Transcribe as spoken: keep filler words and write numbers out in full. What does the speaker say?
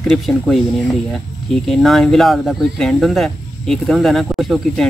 Description कोई B निं होंदी ऐ, ठीक ऐ। ना ही व्लाग दा कोई ट्रेंड होंदा ऐ। इक ते होंदा ना कुछ लोकी ट्रेंड।